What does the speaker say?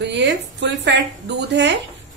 तो ये full fat दूध है।